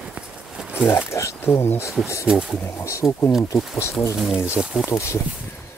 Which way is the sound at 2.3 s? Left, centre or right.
Centre.